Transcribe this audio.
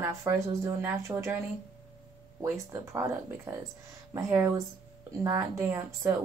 When I first was doing Natural Journey, waste the product because my hair was not damp, so it